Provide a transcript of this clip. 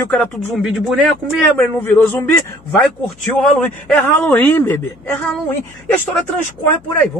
Que era tudo zumbi de boneco mesmo, ele não virou zumbi, vai curtir o Halloween. É Halloween, bebê, é Halloween. E a história transcorre por aí.